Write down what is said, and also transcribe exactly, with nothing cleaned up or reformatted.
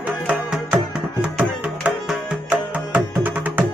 (no speech)